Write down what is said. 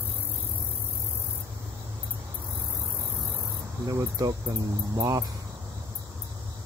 That would talk and moth.